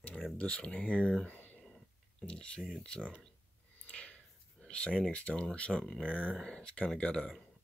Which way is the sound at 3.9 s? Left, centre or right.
Left.